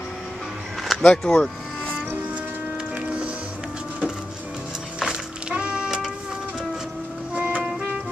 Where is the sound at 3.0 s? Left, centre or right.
Right.